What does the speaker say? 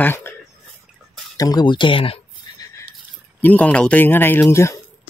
Trong cái bụi tre nè, dính con đầu tiên ở đây luôn chứ.